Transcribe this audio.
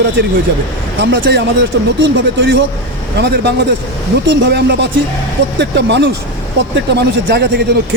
স্বৈরাচারী হয়ে যাবে। আমরা চাই আমাদের দেশটা নতুনভাবে তৈরি হোক, আমাদের বাংলাদেশ নতুনভাবে আমরা বাঁচি, প্রত্যেকটা মানুষের জায়গা থেকে যেন।